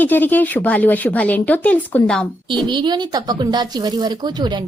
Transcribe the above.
జరిగే శుభాలు అశుభాలేంటో తెలుసుకుందాం. ఈ వీడియోని తప్పకుండా చివరి వరకు చూడండి.